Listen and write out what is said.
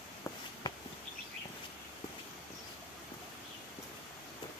(no speech)